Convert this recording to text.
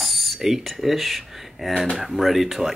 8-ish, and I'm ready to